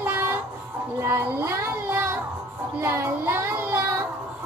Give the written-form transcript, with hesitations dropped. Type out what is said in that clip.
La la la la la la.